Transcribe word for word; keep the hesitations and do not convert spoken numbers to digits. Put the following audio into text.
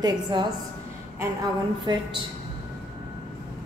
Exhaust and oven fit.